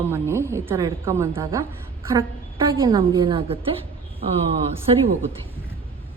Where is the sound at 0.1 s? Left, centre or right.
Centre.